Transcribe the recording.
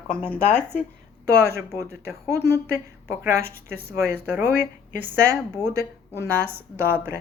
Рекомендацій теж будете худнути, покращити своє здоров'я, і все буде у нас добре.